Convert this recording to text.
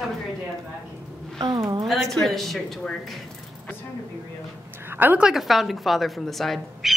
Have a great day on the back. Oh, I like to wear this shirt to work. It's time to be real. I look like a founding father from the side.